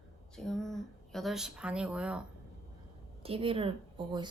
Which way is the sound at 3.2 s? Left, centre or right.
Centre.